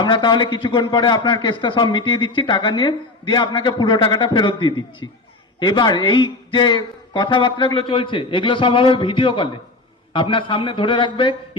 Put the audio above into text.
আমরা তাহলে কিছুক্ষণ পরে আপনার কেসটা সব মিটিয়ে দিচ্ছি, টাকা নিয়ে দিয়ে আপনাকে পুরো টাকাটা ফেরত দিয়ে দিচ্ছি। এবার এই যে কথাবার্তাগুলো চলছে এগুলো সব হবে ভিডিও কলে, আপনার সামনে ধরে রাখবে।